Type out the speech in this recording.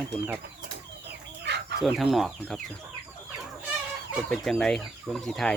พุ่นครับ ส่วนทางนอกพุ่นครับ ก็เป็นจังไดครับ ผมสิถ่าย